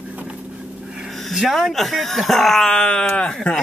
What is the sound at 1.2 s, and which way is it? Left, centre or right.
Speech, centre.